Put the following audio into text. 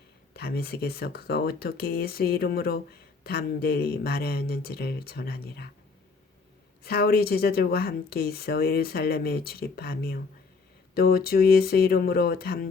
다메섹에서 그가 어떻게 예수 이름으로 담대히 말하였는지를 전하니라. 사울이 제자들과 함께 있어 예루살렘에 출입하며 또 주 예수 이름으로